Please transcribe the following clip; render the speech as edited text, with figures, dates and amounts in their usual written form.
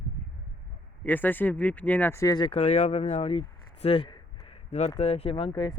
Jesteśmy w Lipnie na przejeździe kolejowym na ulicy Dworcowej. Siemanko, jest.